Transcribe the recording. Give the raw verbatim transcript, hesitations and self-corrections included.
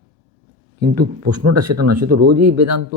কিন্তু প্রশ্নটা সেটা নয়, সে তো রোজই বেদান্ত।